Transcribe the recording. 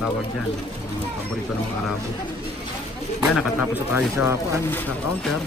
Tawag dyan. Mga paborito ng mga Arabo. Yan, nakatapos na tayo sa counter.